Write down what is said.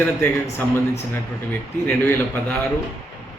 తెగకు సంబంధించినటువంటి వ్యక్తి 2016.